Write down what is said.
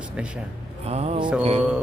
Na siya. Ah, okay. So,